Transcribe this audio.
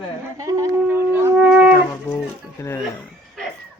এটা আমার বউ এখানে।